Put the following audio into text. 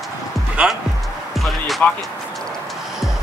Done? Put it in your pocket.